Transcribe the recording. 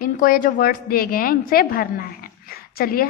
इनको ये जो वर्ड्स दिए गए हैं इनसे भरना है। चलिए।